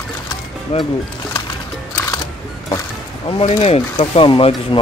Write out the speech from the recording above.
だいぶあんまりね、たくさん巻いてしま